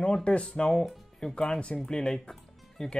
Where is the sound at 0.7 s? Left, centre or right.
Centre.